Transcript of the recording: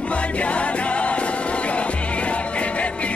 Mañana.